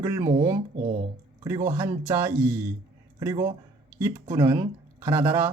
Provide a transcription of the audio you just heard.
한글 모음 오, 그리고 한자 이, 그리고 입구는 가나다라.